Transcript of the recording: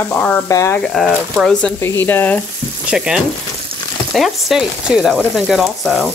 Our bag of frozen fajita chicken. They have steak too. That would have been good also.